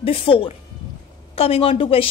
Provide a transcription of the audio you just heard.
before. Coming on to question